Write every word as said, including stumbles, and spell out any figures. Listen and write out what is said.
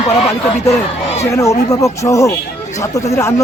পাড়া বালিকা বিদ্যালয়ে, সেখানে অভিভাবক সহ ছাত্রছাত্রীরা আন্দোলন।